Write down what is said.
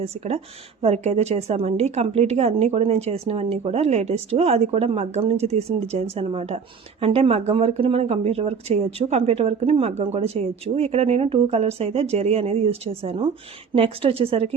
ఇక్కడ వర్క్ అయితే చేసామండి. కంప్లీట్గా అన్నీ కూడా నేను చేసినవన్నీ కూడా లేటెస్ట్, అది కూడా మగ్గం నుంచి తీసిన డిజైన్స్ అనమాట. అంటే మగ్గం వర్క్ని మనం కంప్యూటర్ వర్క్ చేయొచ్చు, కంప్యూటర్ వర్క్ని మగ్గం కూడా చేయొచ్చు. ఇక్కడ నేను 2 కలర్స్ అయితే జరీ అనేది యూస్ చేశాను. నెక్స్ట్ వచ్చేసరికి.